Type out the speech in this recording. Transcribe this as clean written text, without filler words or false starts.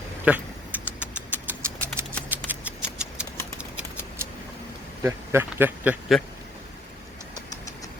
Gel. Gel, gel, gel, gel, gel.